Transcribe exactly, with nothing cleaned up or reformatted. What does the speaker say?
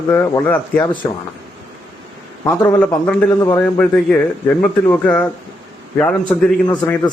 വളരെ അത്യാവശ്യമാണ്. മാത്രമല്ല, പന്ത്രണ്ടിലെന്ന് പറയുമ്പോഴത്തേക്ക് ജന്മത്തിലുമൊക്കെ വ്യാഴം സഞ്ചരിക്കുന്ന സമയത്ത്.